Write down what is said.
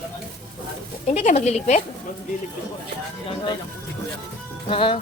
Hindi kayo magliligpit? Magliligpit po. Hinantay lang po si Kuya. Oo.